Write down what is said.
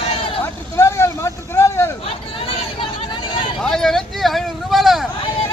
மாற்றுத்திறனாளிகள், மாற்றுத்திறனாளிகள் 1500 ரூபாய்.